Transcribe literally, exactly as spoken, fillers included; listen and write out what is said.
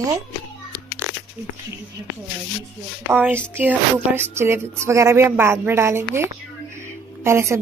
हैं। और इसके ऊपर चिली फ्लेक्स वगैरह भी हम बाद में डालेंगे, पहले से।